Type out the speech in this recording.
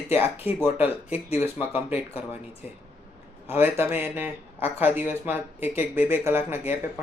રીતે આખી બોટલ એક દિવસમાં કમ્પ્લીટ કરવાની છે. હવે તમે એને આખા દિવસમાં એક એક બે બે કલાકના ગેપે પણ.